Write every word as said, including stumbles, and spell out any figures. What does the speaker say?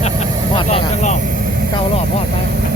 ฮอดไป จังรอบ เก้ารอบฮอดไป